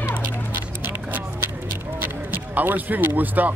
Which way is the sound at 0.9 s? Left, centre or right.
Right.